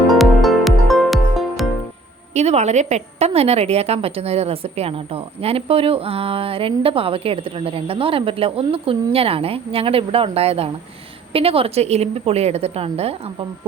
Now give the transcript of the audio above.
ഇത് വളരെ പെട്ടെന്ന് തന്നെ റെഡിയാക്കാൻ പറ്റുന്ന ഒരു റെസിപ്പിയാണ് കേട്ടോ. ഞാനിപ്പോൾ ഒരു 2 പാവയ്ക്ക എടുത്തിട്ടുണ്ട്. രണ്ടെന്ന് പറയാൻ പറ്റില്ല, ഒന്ന് കുഞ്ഞനാണേ, ഞങ്ങളുടെ ഇവിടെ ഉണ്ടായതാണ്. പിന്നെ കുറച്ച് ഇലിമ്പി പുളി എടുത്തിട്ടുണ്ട്. അപ്പം